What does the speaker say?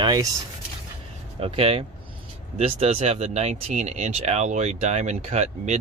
Nice. Okay. This does have the 19-inch alloy diamond cut mid.